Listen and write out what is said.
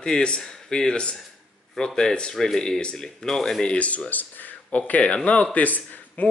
These wheels rotates really easily, no any issues. Okay, and now this.